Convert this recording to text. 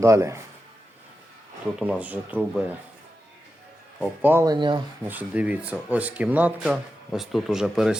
Далі. Тут у нас вже труби опалення. Значить, дивіться, ось кімнатка, ось тут уже.